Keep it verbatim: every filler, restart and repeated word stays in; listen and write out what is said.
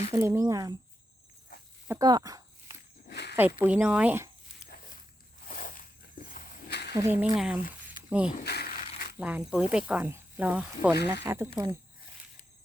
ก็เลยไม่งาม แล้วก็ ใส่ปุ๋ยน้อย ก็เลยไม่งาม นี่ หว่านปุ๋ยไปก่อน รอฝนนะคะทุกคน